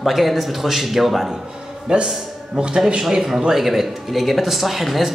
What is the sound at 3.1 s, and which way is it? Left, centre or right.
A man's voice, centre.